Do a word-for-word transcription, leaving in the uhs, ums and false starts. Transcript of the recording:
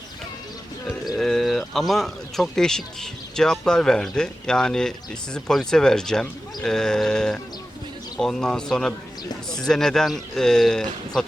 Ee, ama çok değişik cevaplar verdi. Yani sizi polise vereceğim. Ee, ondan sonra size neden e, fatura